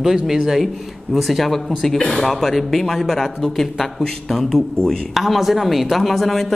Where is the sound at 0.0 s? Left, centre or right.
Centre.